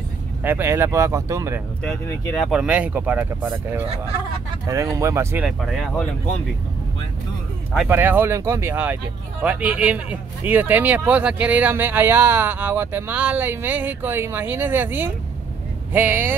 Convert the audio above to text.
Es la poca costumbre. Ustedes tienen que ir allá por México para que se den un buen vacilo y para allá solo en combi. Un buen tour. Ay, para allá solo en combi. Ay, Dios. Y usted, mi esposa, quiere ir allá a Guatemala y México, imagínese así.